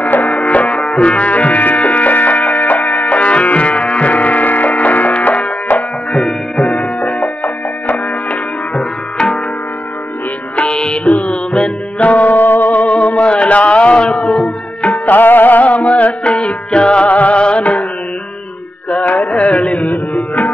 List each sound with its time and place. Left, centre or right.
0.0 s music: left
10.5 s music: centre
14.9 s music: left
18.9 s music: left